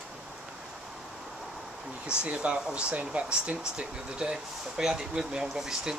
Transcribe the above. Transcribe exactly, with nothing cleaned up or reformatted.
And you can see about, I was saying about the stint stick the other day. If I had it with me, I haven't got my stint.